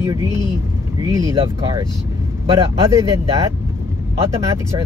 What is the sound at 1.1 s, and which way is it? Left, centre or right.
Speech, centre.